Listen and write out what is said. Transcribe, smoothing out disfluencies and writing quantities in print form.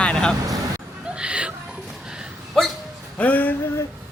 นะครับ เฮ้ย เฮ้ยเฮ้ยเฮ้ย